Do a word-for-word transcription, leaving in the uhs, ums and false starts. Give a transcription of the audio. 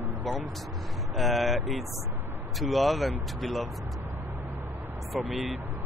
Want uh, is to love and to be loved. For me.